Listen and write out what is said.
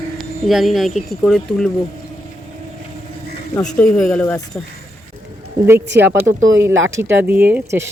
জানি না একে কি করে তুলবো, নষ্টই হয়ে গেল গাছটা। দেখছি আপাতত এই লাঠিটা দিয়ে চেষ্টা।